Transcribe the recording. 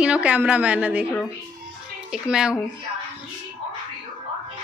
तीनों camera man है, देख लो, एक मैं हूँ।